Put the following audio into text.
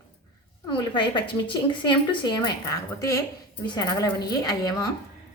ఉల్లిపాయ, పచ్చిమిర్చి ఇంక సేమ్ టు సేమే. కాకపోతే ఇవి శనగలు అవన్నీ, అవేమో.